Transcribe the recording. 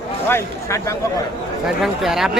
ভাই 60 ভাঙবা করে। 60 ভাঙতে। আর আপনি?